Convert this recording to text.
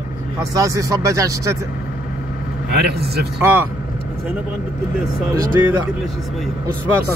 خاصها سي صبه تاع الشتات. عارف الزفت. أنا بغا نبدل ليه الصالون جديدة. ندير ليه شي صبية. والصباطه.